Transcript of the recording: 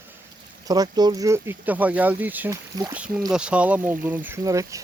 Traktörcü ilk defa geldiği için bu kısmın da sağlam olduğunu düşünerek.